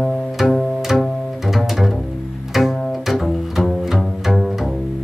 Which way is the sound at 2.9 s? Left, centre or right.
Centre.